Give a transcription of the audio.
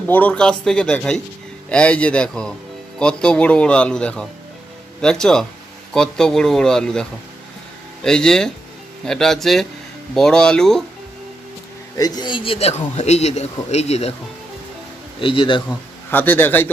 বড়োর কাছ থেকে দেখাই। এই যে দেখো কত বড় বড় আলু, দেখো, দেখছো কত বড় বড় আলু দেখো। এই যে এটা আছে বড় আলু। এই যে, এই যে দেখো, এই যে দেখো, এই যে দেখো, এই যে দেখো, হাতে দেখাই।